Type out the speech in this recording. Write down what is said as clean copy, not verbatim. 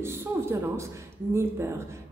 Sans violence ni peur.